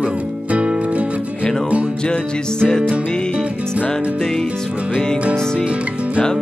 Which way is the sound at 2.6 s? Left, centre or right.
Left.